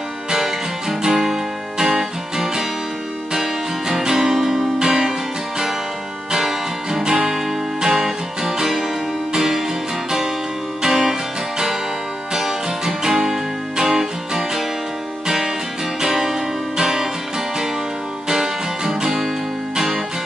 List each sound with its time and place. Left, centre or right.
0.3 s music: centre
1.1 s music: centre
6.3 s music: centre
10.8 s music: centre
12.4 s music: centre
18.3 s music: centre